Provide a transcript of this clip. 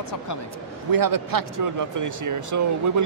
What's upcoming? We have a packed roadmap for this year, so we will